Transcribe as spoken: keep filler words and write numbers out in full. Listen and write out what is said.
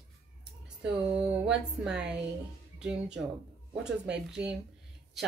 So what's my dream job? What was my dream?